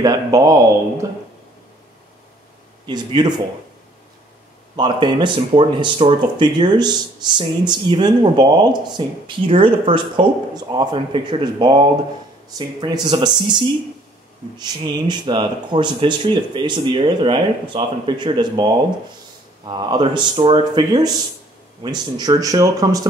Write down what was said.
That bald is beautiful. A lot of famous, important historical figures, saints even, were bald. St. Peter, the first pope, is often pictured as bald. St. Francis of Assisi, who changed the course of history, the face of the earth, right? Was often pictured as bald. Other historic figures, Winston Churchill comes to